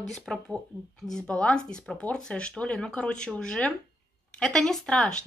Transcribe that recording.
Дисбаланс, диспропорция, что ли. Ну, короче, уже это не страшно.